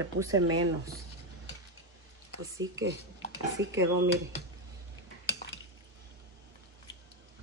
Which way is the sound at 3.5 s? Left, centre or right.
Right.